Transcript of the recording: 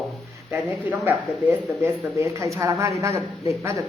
แต่อันนี้คือต้องแบบ the best the best the best ใครใช้ล้างหน้านี่น่าจะเด็กน่าจะ